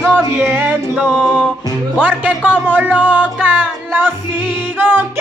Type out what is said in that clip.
Viendo, porque como loca lo sigo.